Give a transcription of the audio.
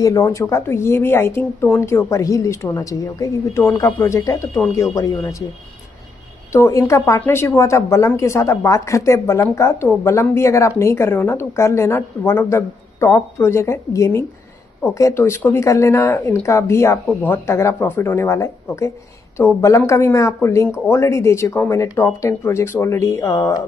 ये लॉन्च होगा तो ये भी I think tone के ऊपर ही लिस्ट होना चाहिए, ओके, क्योंकि टोन का प्रोजेक्ट है तो टोन के ऊपर ही होना चाहिए। तो इनका पार्टनरशिप हुआ था बलम के साथ। अब बात करते हैं बलम का, तो बलम भी अगर आप नहीं कर रहे हो ना तो कर लेना, one of the top project है गेमिंग, ओके। तो इसको भी कर लेना, इनका भी आपको बहुत तगड़ा प्रॉफिट होने वाला है, ओके। तो बलम का भी मैं आपको लिंक ऑलरेडी दे चुका हूँ, मैंने top 10 projects already.